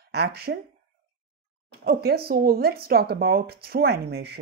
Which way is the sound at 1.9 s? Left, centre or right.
Right.